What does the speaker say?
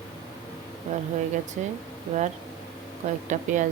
এবার হয়ে গেছে। এবার কয়েকটা পেঁয়াজ।